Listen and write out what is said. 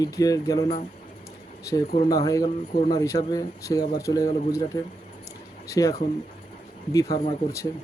নিটে গেল না, সে করোনা হয়ে গেল, করোনার হিসাবে সে আবার চলে গেল গুজরাটে। সে এখন বি ফার্মা করছে।